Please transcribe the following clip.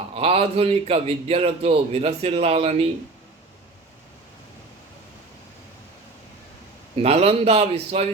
ఆధునిక విద్యలతో విలసిల్లాలని, నలంద.